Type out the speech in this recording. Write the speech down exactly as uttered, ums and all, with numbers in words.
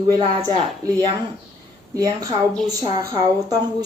เวลาจะเลี้ยง เลี้ยงเขาบูชาเขาต้องบู